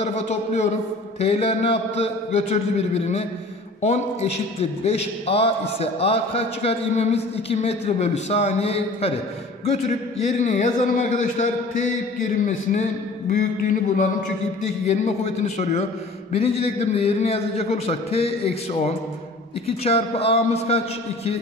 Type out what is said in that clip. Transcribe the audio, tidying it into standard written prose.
Tarafa topluyorum. T'ler ne yaptı? Götürdü birbirini. 10 eşittir 5A ise A kaç çıkar? İvmemiz 2 metre bölü saniye kare. Götürüp yerine yazalım arkadaşlar. T ip gerilmesinin büyüklüğünü bulalım. Çünkü ipteki gerilme kuvvetini soruyor. Birinci denklemde yerine yazacak olursak T eksi 10. 2 çarpı A'mız kaç? 2.